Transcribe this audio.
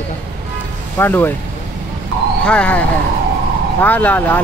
पांडू आहे. हाय हाय हाय, आलं आलं आलं.